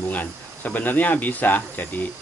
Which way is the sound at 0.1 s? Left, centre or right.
Left.